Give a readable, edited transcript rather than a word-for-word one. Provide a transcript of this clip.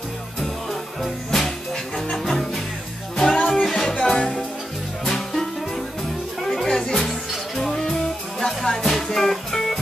But I'll give it a go because it's that kind of a day.